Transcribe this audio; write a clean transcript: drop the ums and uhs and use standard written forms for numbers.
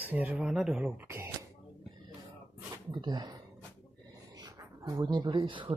Směřována do hloubky, kde původně byly i schody.